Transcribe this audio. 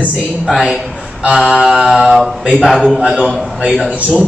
The same time, may bagong ano ngayon ang It's.